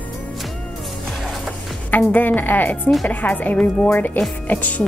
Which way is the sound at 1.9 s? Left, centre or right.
Left.